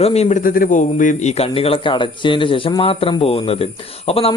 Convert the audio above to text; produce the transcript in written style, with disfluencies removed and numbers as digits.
മീൻപിടുത്തത്തിന് പോകുമ്പോഴും ഈ കണ്ണികളൊക്കെ അടച്ചതിന് ശേഷം മാത്രം പോകുന്നത്. അപ്പൊ നമ്മൾ